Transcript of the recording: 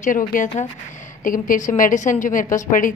हो गया था, लेकिन फिर से मेडिसिन जो मेरे पास पड़ी।